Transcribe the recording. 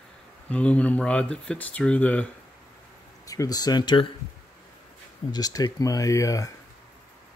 An aluminum rod that fits through the center. I'll just take my